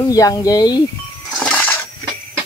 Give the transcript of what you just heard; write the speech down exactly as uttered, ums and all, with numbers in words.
Dần gì?